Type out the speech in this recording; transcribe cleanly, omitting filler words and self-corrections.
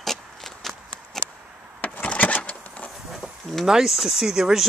Nice to see the original.